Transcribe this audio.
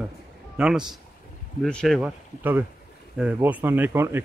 Yalnız bir şey var. Tabi Bosna'nın.